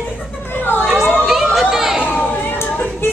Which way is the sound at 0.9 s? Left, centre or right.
Centre.